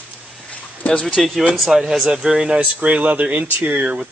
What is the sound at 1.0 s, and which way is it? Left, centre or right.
Speech, centre.